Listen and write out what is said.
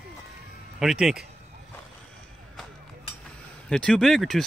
What do you think? They're too big or too